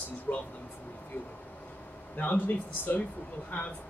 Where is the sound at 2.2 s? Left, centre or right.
Left.